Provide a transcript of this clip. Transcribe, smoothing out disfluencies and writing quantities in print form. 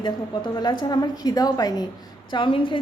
দেখো কত বেলা আছে, আর আমার খিদাও পাইনি। চাউমিন খেয়ে।